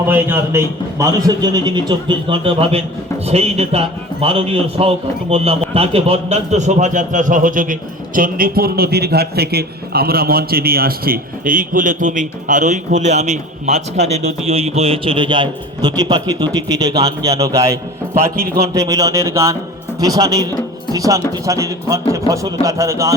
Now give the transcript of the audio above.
সময় যার নেই, মানুষের জন্য যিনি 24 ঘন্টা ভাবেন, সেই নেতা মাননীয় শওকত মোল্লা, তাকে বর্ণাঢ্য শোভাযাত্রা সহযোগে চণ্ডীপুর নদীর ঘাট থেকে আমরা মঞ্চে নিয়ে আসছি। এই কূলে তুমি আর ওই কূলে আমি, মাঝখানে নদী ওই বয়ে চলে যায়, দুটি পাখি দুটি তীরে গান যেন গায়, পাখির কণ্ঠে মিলনের গান, কৃষানির কণ্ঠে ফসল কাটার গান।